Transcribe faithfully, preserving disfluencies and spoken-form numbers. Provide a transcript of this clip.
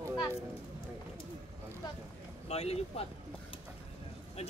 Baila yung pat.